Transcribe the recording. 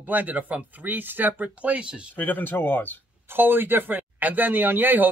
Blended are from 3 separate places. 3 different terroirs. Totally different. And then the Añejo,